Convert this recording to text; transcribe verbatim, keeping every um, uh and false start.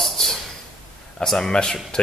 As I'm measure,